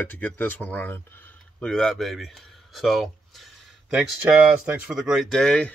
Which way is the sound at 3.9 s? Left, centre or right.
Centre.